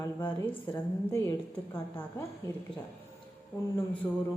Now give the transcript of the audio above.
ஆழ்வாரே சிறந்த எடுத்துக்காட்டாக இருக்கிறார். உண்ணும் சோறும்.